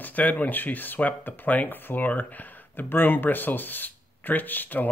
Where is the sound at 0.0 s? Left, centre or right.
Left.